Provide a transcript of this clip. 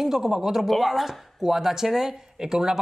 5,4 pulgadas, Quad HD, con una